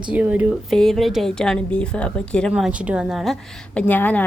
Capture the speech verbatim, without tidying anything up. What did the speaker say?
ഒരു ഫേവറേറ്റ് ഐറ്റമാണ് ബീഫ്. അപ്പോൾ കിരൺ വാങ്ങിച്ചിട്ട് വന്നതാണ്. അപ്പം ഞാൻ.